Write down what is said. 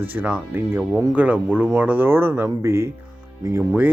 இருந்துச்சுன்னா நீங்கள் உங்களை முழு மனதோடு நம்பி நீங்கள்.